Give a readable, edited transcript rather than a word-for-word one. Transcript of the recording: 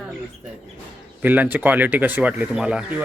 मस्त आहे. पिल्लांची क्वालिटी कशी वाटली तुम्हाला?